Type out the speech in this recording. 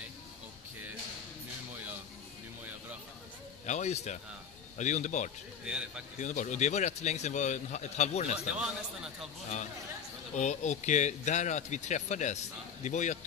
Och nu mår jag bra. Ja, just det. Ja, det är underbart. Det är det faktiskt. Det är underbart. Och det var rätt länge sedan, var ett halvår nästan. Det var nästan ett halvår. Ja. Och där att vi träffades, det var ju att